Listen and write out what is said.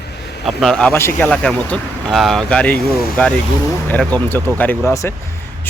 আপনার আবাসিক এলাকার মতন গাড়ি গুরু এরকম যত গাড়ি ঘোড়া আছে।